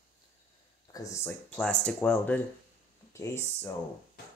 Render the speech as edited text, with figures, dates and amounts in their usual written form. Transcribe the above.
Because it's like plastic welded case, so.